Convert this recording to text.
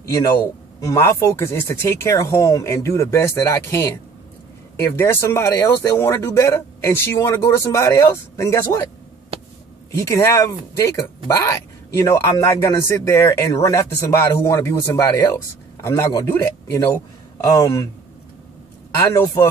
You know, my focus is to take care of home and do the best that I can. If there's somebody else that want to do better and she want to go to somebody else, then guess what? He can have, take her. Bye. You know, I'm not going to sit there and run after somebody who want to be with somebody else. I'm not going to do that, you know. I know for a